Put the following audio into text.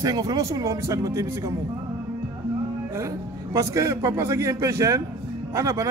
Sengo vraiment soki bango misato batemi esika moko, parce que papa azalaki un peu jeune ana bana.